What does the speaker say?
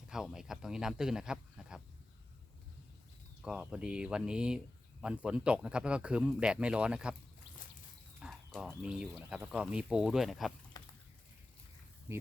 เข้าไหมครับ ตรงนี้น้ำตื้นนะครับ ก็พอดีวันนี้วันฝนตกนะครับ แล้วก็ครึ้มแดดไม่ร้อนนะครับ ก็มีอยู่นะครับ แล้วก็มีปูด้วยนะครับ มี